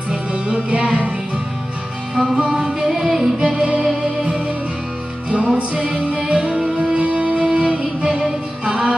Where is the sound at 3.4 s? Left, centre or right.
Right.